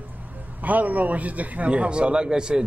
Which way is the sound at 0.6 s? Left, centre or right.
Right.